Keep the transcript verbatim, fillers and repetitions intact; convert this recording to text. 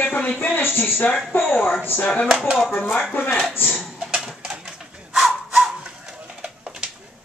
From the finish to start four. Start number four for Mark Grimmett.